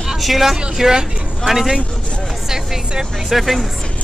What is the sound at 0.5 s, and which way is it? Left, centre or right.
Speech, centre.